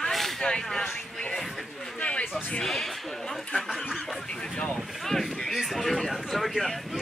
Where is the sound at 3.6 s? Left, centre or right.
Centre.